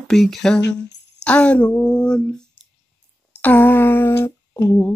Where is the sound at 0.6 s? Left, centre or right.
Left.